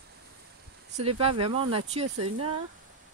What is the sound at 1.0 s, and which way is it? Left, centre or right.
Speech, centre.